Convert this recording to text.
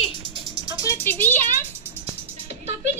Aku lihat di Biang. Tapi.